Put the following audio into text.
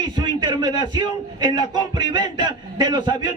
Y su intermediación en la compra y venta de los aviones.